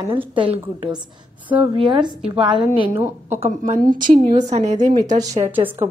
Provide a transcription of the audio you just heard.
Channel Telugu dose. So viewers, ఇవాళ నేను ఒక మంచి న్యూస్ అనేది మీతో షేర్.